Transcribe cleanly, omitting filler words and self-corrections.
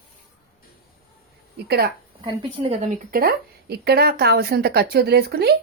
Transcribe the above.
ఇక్కడ కనిపించింది కదా మీకు, ఇక్కడ కావాల్సినంత ఖర్చు వదిలేసుకుని.